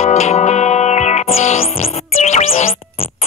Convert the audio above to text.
(no speech)